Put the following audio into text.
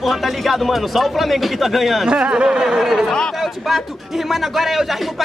Porra, tá ligado, mano? Só o Flamengo que tá ganhando. Eu te bato, e rimando agora eu já rimo pra